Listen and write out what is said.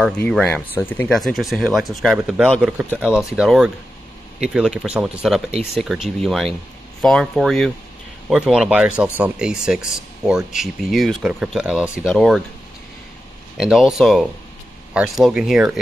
VRAM. So if you think that's interesting, hit like, subscribe, hit the bell, go to cryptollc.org if you're looking for someone to set up ASIC or GPU mining farm for you, or if you want to buy yourself some ASICs or GPUs, go to cryptollc.org. And also, our slogan here